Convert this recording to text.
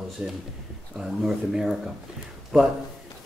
In North America. But